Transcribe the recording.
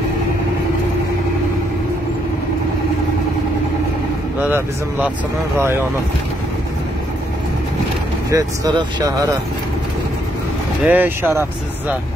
Burada bizim Laçının rayonu. Çıxırıq şəhərə. Ey şərəfsizlər.